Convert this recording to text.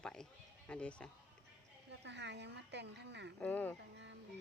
ไป อันนี้ซะ แล้วก็หาหยังมาแต่งทางหน้า เออ ก็งาม